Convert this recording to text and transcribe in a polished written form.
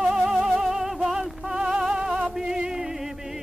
Habibi.